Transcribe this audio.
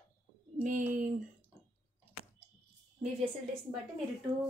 మీ ఫెసిలిటీస్ని బట్టి మీరు 2.